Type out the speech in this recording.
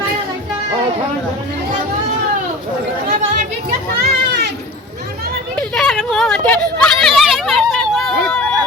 আমার বাবার।